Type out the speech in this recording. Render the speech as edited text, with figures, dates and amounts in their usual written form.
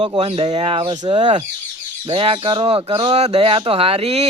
કોણ દયા આવે છે? દયા કરો કરો, દયા તો હારી.